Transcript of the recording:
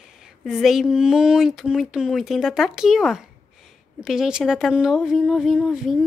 Usei muito, muito, muito. Ainda tá aqui, ó. O pingente ainda tá novinho, novinho, novinho.